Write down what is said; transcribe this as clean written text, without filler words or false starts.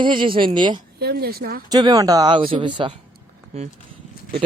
Message చేసింది. ఏం చేసినా? చూపిమంటావా? ఆగు, చూపిస్తా. ఇటు.